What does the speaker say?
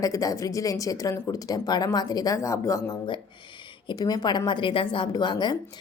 கிடக்குது, அது ஃப்ரிட்ஜில் இருந்துச்சு, எடுத்துகிட்டு வந்து கொடுத்துட்டேன். படை மாத்திரை தான் சாப்பிடுவாங்க அவங்க, எப்பயுமே படை மாத்திரை தான் சாப்பிடுவாங்க.